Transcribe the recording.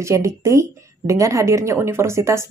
Dirjen Dikti, dengan hadirnya Universitas